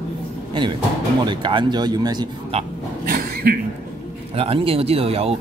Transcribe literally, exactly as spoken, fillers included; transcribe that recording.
Anyway，咁我哋揀咗要咩先？嗱，嗱，銀記我知道有。